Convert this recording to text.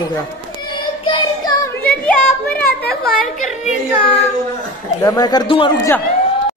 हो गया। घर का ऑप्शन यहाँ पर आता है बाहर करने का। ले मैं कर दूंगा, रुक जा।